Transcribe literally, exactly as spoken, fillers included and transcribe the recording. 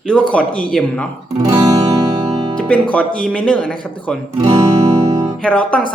หรือว่าคอร์ด E M เนาะ จะเป็นคอร์ด E minor นะครับทุกคน ให้เราตั้ง